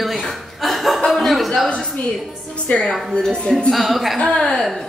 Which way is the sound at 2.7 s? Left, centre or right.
Left.